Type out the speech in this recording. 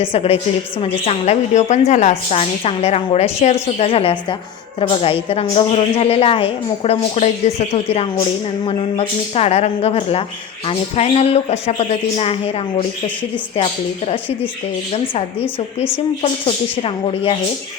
सगळे क्लिप्स, म्हणजे चांगला व्हिडिओ पण झाला असता आणि चांगल्या रांगोळ्या शेअरसुद्धा झाल्या असत्या. तर बघा, इथं रंग भरून झालेला आहे. मोकळं मोकळं दिसत होती रांगोळी, म्हणून मग मी काळा रंग भरला आणि फायनल लुक अशा पद्धतीनं आहे. रांगोळी कशी दिसते आपली, तर अशी दिसते. एकदम साधी सोपी सिंपल छोटीशी रांगोळी आहे.